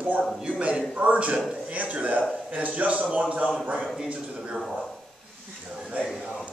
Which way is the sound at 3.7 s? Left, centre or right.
Centre.